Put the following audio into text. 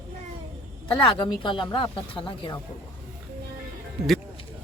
তাহলে আগামীকাল আমরা আপনার থানা ঘেরাও করব।